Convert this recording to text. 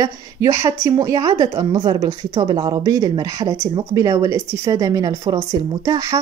يحتم إعادة النظر بالخطاب العربي للمرحلة المقبلة والاستفادة من الفرص المتاحة.